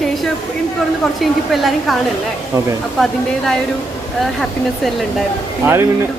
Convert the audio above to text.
ശേഷം എനിക്ക് തോന്നുന്നു കുറച്ച് കഴിഞ്ഞിട്ട് ഇപ്പൊ എല്ലാരും കാണല്ലേ, അപ്പൊ അതിന്റെതായൊരു ഹാപ്പിനെസ് എല്ലാം ഉണ്ടായിരുന്നു. ആരും പിന്നെ.